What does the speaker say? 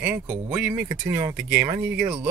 Ankle. What do you mean continue on with the game? I need to get a look.